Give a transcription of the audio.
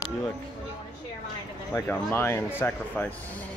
You look like a Mayan sacrifice.